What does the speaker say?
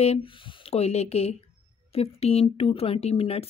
कोयले के 15 to 20 minutes.